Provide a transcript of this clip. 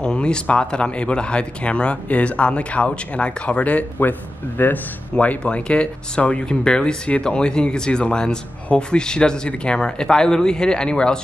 Only spot that I'm able to hide the camera is on the couch, and I covered it with this white blanket so you can barely see it. The only thing you can see is the lens. Hopefully she doesn't see the camera. If I literally hit it anywhere else,